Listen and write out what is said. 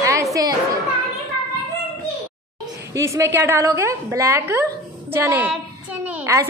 ऐसे ऐसे। इसमें क्या डालोगे? ब्लैक चने। ऐसे।